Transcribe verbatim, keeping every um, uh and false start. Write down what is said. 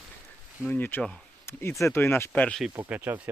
Ну нічого. І це той наш перший покачався.